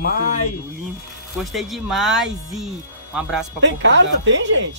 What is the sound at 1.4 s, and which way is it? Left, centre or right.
Speech, centre.